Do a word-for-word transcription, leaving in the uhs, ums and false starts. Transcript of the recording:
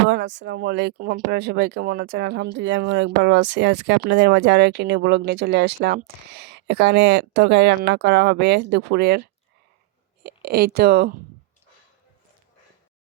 আসসালামু আলাইকুম, আপনারা সবাই কেমন আছেন? আলহামদুলিল্লাহ, আমি অনেক ভালো আছি। আজকে আপনাদের মাঝে আরও একটি নিউ ব্লগ নিয়ে চলে আসলাম। এখানে তরকারি রান্না করা হবে দুপুরের। এই তো।